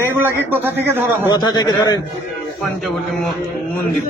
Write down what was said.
এগুলাকে কোথা থেকে ধরা হয়? কোথা থেকে ধরেন? পঞ্চবটী মন্দির।